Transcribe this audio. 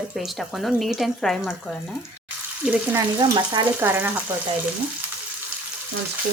Paste ಹಾಕ್ಕೊಂಡು ನೀಟಾಗಿ fry ಮಾಡ್ಕೊಳ್ಳೋಣ. ಇದಕ್ಕೆ ನಾನೀಗ ಮಸಾಲೆ ಖಾರನ ಹಾಕ್ಕೊಳ್ತಾ ಇದ್ದೀನಿ. ಒಂದು ಸ್ಪೂನ್.